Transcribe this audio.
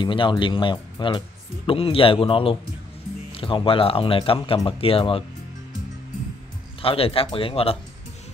Với nhau liền mèo, nghĩa là đúng dây của nó luôn, chứ không phải là ông này cắm cầm bạc kia mà tháo dây khác mà gắn vào đâu.